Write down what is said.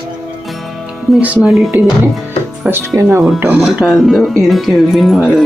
Mix ಮಾಡಿಟ್ಟಿದ್ದೀನಿ. ಫಸ್ಟ್ಗೆ ನಾವು ಟೊಮೊಟೊದು ಇದಕ್ಕೆ ವಿಭಿನ್ನವಾದ.